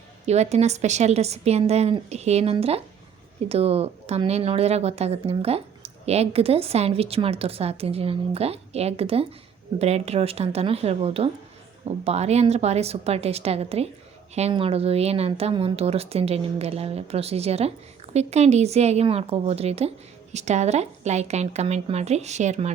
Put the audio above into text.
ಇವತ್ತಿನ special recipe ಅಂದ್ರೆ ಏನಂದ್ರೆ, ಇದು ತಮ್ನೇಲ್ ನೋಡಿದ್ರೆ ಗೊತ್ತಾಗುತ್ತೆ ನಿಮ್ಗೆ. ಎಗ್ದ ಸ್ಯಾಂಡ್ವಿಚ್ ಮಾಡಿ ತೋರ್ಸಾತ್ತೀನಿ ರೀ ನಾನು ನಿಮ್ಗೆ. ಎಗ್ದ ಬ್ರೆಡ್ ರೋಸ್ಟ್ ಅಂತಲೂ ಹೇಳ್ಬೋದು. ಭಾರಿ ಅಂದ್ರೆ ಭಾರಿ ಸೂಪರ್ ಟೇಸ್ಟ್ ಆಗುತ್ತೆ ರೀ. ಹೆಂಗೆ ಮಾಡೋದು ಏನಂತ ಮುಂದೆ ತೋರಿಸ್ತೀನಿ ರೀ ನಿಮಗೆಲ್ಲ procedure. Quick and ಈಸಿಯಾಗಿ ಮಾಡ್ಕೋಬೋದು ರೀ ಇದು. ಇಷ್ಟ ಆದ್ರೆ like and comment ಮಾಡಿರಿ, ಶೇರ್ ಮಾಡಿರಿ.